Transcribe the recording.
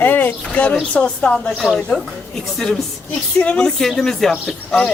Evet, garum sostan da koyduk. İksirimiz. İksirimiz. Bunu kendimiz yaptık.